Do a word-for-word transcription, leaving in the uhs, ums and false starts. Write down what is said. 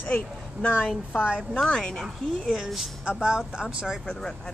Eight nine five nine, and he is about, I'm sorry for the, I